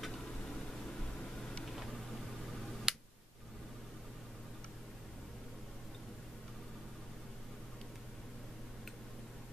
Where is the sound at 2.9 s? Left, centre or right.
Centre.